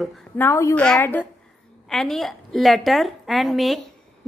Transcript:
Now you add any letter and make.